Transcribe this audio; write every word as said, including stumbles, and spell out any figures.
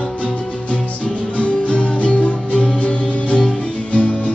(no speech)